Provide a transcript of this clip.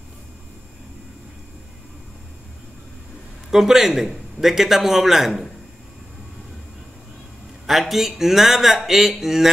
¿Comprenden de qué estamos hablando? Aquí nada es nada.